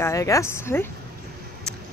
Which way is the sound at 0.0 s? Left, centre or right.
Centre.